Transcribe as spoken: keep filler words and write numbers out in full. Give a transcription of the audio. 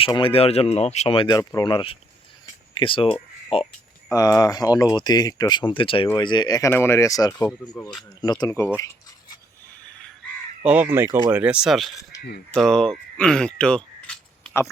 সময় দেওয়ার জন্য, সময় দেওয়ার পর ওনার কিছু অ- আহ, অনুভূতি একটু শুনতে চাইবো। এই যে এখানে মনে রেসার খুব নতুন কবর, অভাব নাই কবরের রেসার। তো একটু।